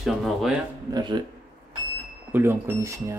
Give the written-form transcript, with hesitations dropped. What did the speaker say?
Все новое, даже пленку не сняли.